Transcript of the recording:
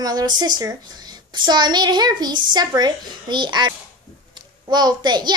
My little sister. So I made a hairpiece separately at, well, that, yeah.